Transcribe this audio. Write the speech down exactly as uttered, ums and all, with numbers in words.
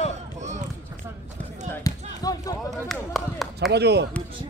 잡아줘.